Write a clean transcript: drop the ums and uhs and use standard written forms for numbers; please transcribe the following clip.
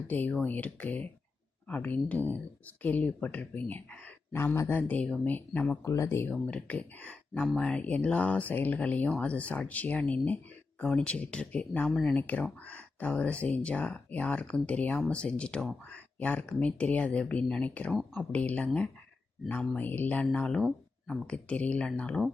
தெய்வம் இருக்குது அப்படின்னு கேள்விப்பட்டிருப்பீங்க. நாம் தான் தெய்வமே, நமக்குள்ளே தெய்வம் இருக்குது. நம்ம எல்லா செயல்களையும் அது சாட்சியாக நின்று கவனிச்சிக்கிட்டு இருக்குது. நாம் நினைக்கிறோம் தவறு செஞ்சால் யாருக்கும் தெரியாமல் செஞ்சிட்டோம், யாருக்குமே தெரியாது அப்படின்னு நினைக்கிறோம். அப்படி இல்லைங்க. நம்ம இல்லைன்னாலும் நமக்கு தெரியலன்னாலும்.